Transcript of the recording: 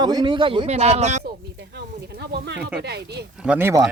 พรุ่งนี้ก็อีกไม่นานหรอก โศกดีแต่เฮามื้อนี้คันเฮาบ่มาเฮาบ่ได้ดิ วันนี้บ่